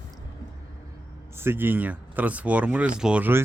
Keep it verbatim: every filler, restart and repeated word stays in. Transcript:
Сидіння трансформери зложують.